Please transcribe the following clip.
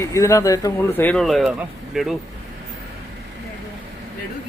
ഇതിനകത്ത് ഏറ്റവും കൂടുതൽ സെയിലുള്ള ഏതാണ്? ലഡു. ലഡു.